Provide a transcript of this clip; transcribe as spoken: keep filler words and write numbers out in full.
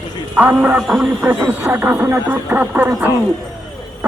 আমরা খুনি ফ্যাসিস্ট শেখ হাসিনাকে উৎখাত করেছি।